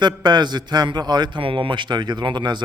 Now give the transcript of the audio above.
Bəzi təmirə aid tamamlama işləri gedir. Onu da nəzərdə.